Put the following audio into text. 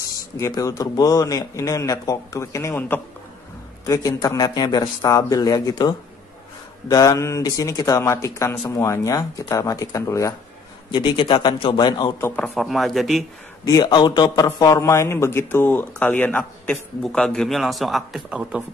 GPU turbo nih, ini network tweak ini untuk tweak internetnya biar stabil ya gitu. Dan di sini kita matikan semuanya, kita matikan dulu ya. Jadi kita akan cobain auto performa. Jadi di auto performa ini begitu kalian aktif buka gamenya langsung aktif auto.